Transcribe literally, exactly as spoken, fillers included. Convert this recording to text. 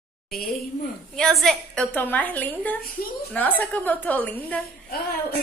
Irmã. Minha gente, eu tô mais linda. Nossa, como eu tô linda. Ah,